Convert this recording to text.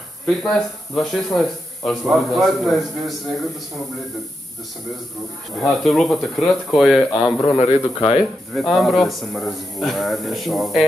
15, 2016 ali smo bili 2015 bi jaz rekel, da smo bili, da sem bil jaz drugič. Aha, to je bilo pa takrat, ko je Ambro naredil kaj? Dve table sem razvul, eno šovo.